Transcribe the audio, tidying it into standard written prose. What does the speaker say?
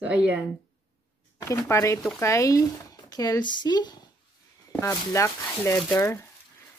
So, ayan. Akin para ito kay Kelsey. Black leather.